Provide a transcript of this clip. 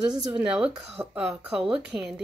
This is vanilla cola candy.